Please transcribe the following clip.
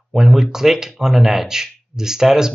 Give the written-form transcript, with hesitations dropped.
When we click on an edge, the status